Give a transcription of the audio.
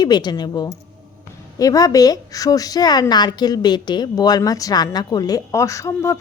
বেটে নেব। এভাবে সর্ষে আর নারকেল বেটে বোয়াল মাছ রান্না করলে অসম্ভব।